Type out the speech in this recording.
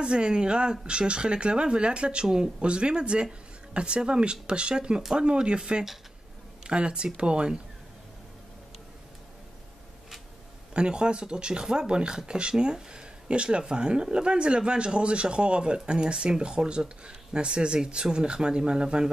זה נראה שיש חלק לבן, ולאט לאט כשעוזבים את זה, הצבע מתפשט מאוד מאוד יפה על הציפורן. אני יכולה לעשות עוד שכבה, בואו נחכה שנייה. יש לבן, לבן זה לבן, שחור זה שחור, אבל אני אשים בכל זאת, נעשה איזה עיצוב נחמד עם הלבן.